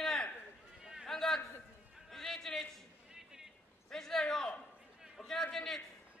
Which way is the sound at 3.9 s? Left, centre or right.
Centre.